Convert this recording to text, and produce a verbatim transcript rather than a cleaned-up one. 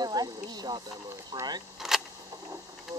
I like these. Shot that much. Right?